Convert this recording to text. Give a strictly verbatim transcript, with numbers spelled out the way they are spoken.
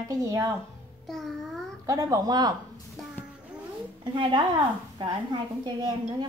Cái gì không? Có. Có đói bụng không? Đói. Anh hai đói không? Rồi anh hai cũng chơi game nữa.